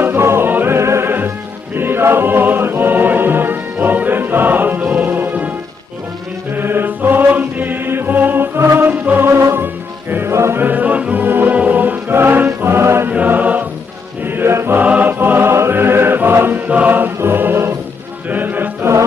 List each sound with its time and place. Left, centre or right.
0.0 s music: right
0.7 s music: right
6.5 s music: right
10.6 s music: right
13.1 s music: right
14.2 s music: right
14.8 s music: right